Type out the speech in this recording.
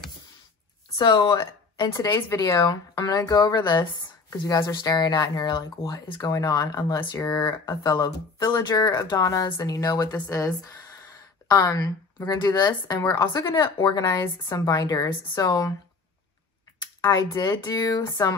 So in today's video, I'm gonna go over this because you guys are staring at and you're like, what is going on? Unless you're a fellow villager of Donna's, then you know what this is. We're gonna do this, and we're also gonna organize some binders. So I did do some